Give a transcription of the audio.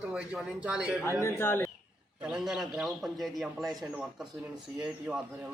వైద్యం అందించాలి. అందించాలి. తెలంగాణ గ్రామ panchayat employees and workers union CITU ఆధ్వర్యంలో.